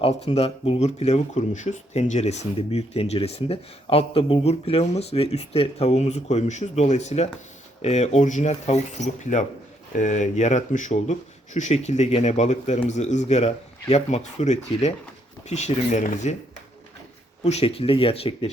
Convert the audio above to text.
Altında bulgur pilavı kurmuşuz tenceresinde, büyük tenceresinde. Altta bulgur pilavımız ve üstte tavuğumuzu koymuşuz. Dolayısıyla orijinal tavuk sulu pilav yaratmış olduk. Şu şekilde gene balıklarımızı ızgara yapmak suretiyle pişirimlerimizi bu şekilde gerçekleştirdik.